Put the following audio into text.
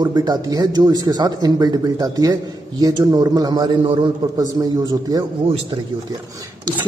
Bit आती है जो इसके साथ इनबिल्ट बिट आती है। ये जो नॉर्मल हमारे नॉर्मल पर्पज में यूज़ होती है वो इस तरह की होती है। इसके।